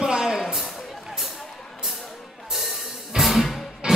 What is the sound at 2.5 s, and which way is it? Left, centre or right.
Music, centre.